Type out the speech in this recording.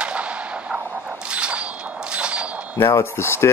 Now it's the stick.